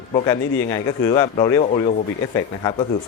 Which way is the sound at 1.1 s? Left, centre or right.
Centre.